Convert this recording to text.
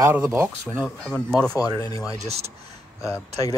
Out of the box, we haven't modified it anyway, just take it